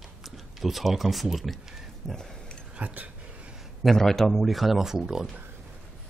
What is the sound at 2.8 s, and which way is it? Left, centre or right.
Speech, right.